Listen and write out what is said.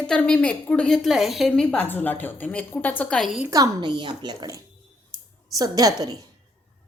तर मी मेथकूट घेतलं आहे, हे मी बाजूला ठेवते. मेथकुटाचं काहीही काम नाही आहे आपल्याकडे सध्या तरी.